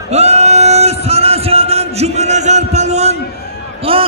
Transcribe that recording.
Sariosiyodan Jumanazar polvon.